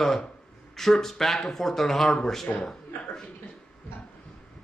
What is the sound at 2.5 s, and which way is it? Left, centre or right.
Chuckle, centre.